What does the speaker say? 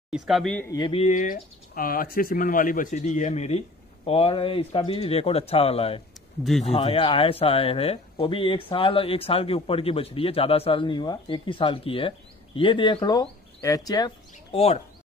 इसका भी, ये भी अच्छे सीमन वाली बछड़ी है मेरी, और इसका भी रिकॉर्ड अच्छा वाला है। जी। हाँ, ये ISIR है, वो भी एक साल के ऊपर की बछड़ी है, ज्यादा साल नहीं हुआ, एक ही साल की है। ये देख लो HF और।